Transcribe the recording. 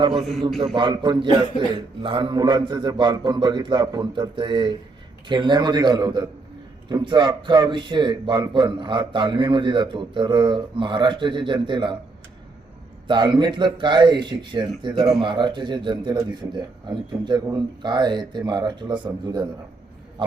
पासून तुमचं बालपण जे असते, लहान मुलांचं जे बालपण बघितलं आपण तर ते खेळण्यामध्ये घालवतात. तुमचं अख्खं आयुष्य बालपण हा तालमीमध्ये जातो. तर महाराष्ट्राच्या जनतेला तालमीतलं काय आहे शिक्षण ते जरा महाराष्ट्राच्या जनतेला दिसू द्या आणि तुमच्याकडून काय आहे ते महाराष्ट्राला समजू द्या जरा.